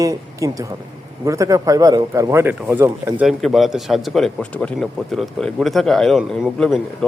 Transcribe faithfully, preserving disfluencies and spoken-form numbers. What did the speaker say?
কিনতে হবে। গুড়ে থাকা ফাইবার ও কার্বোহাইড্রেট হজম এনজাইমকে বাড়াতে সাহায্য করে, কোষ্ঠকাঠিন্য প্রতিরোধ করে। গুড়ে থাকা আয়রন হিমোগ্লোবিন।